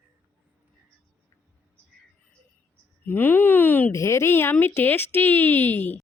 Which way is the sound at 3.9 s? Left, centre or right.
Left.